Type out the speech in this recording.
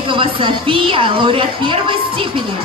София, лауреат первой степени.